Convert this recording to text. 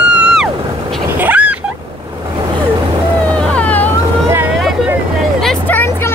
This turn's gonna